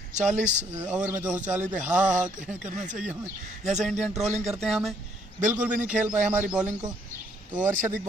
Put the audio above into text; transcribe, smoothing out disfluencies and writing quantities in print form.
40 over में 240 पे हा हा करना चाहिए हमें, जैसे इंडियन ट्रोलिंग करते हैं हमें, बिल्कुल भी नहीं खेल पाए हमारी बॉलिंग को। तो अरशद।